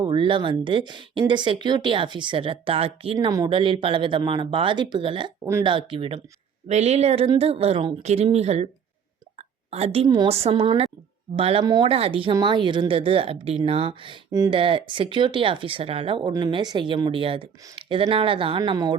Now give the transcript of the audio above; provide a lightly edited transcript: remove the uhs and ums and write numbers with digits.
உள்ளே வந்து இந்த செக்யூரிட்டி ஆஃபீஸரை தாக்கி நம் உடலில் பலவிதமான பாதிப்புகளை உண்டாக்கிவிடும். வெளியிலிருந்து வரும் கிருமிகள் அதிமோசமான பலமோட அதிகமாக இருந்தது அப்படின்னா இந்த செக்யூரிட்டி ஆஃபீஸரால் ஒன்றுமே செய்ய முடியாது. இதனால தான் நம்ம.